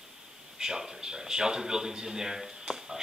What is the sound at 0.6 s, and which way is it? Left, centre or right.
A man's voice, right.